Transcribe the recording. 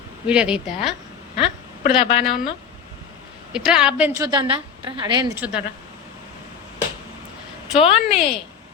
Video తీద్దా? ఇప్పుడు దా బాగానే ఉన్నావు. ఇట్రా అబ్బాయిని చూద్దాం దా. ఇట్రా అడేంది చూద్దాం రా. చూడండి.